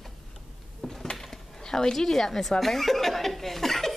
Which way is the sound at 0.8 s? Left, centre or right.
Centre.